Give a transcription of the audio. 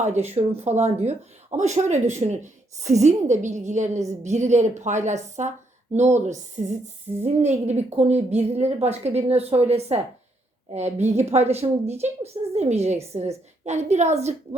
Paylaşıyorum falan diyor. Ama şöyle düşünün. Sizin de bilgilerinizi birileri paylaşsa ne olur? Sizinle ilgili bir konuyu birileri başka birine söylese bilgi paylaşımı diyecek misiniz, demeyeceksiniz. Yani birazcık.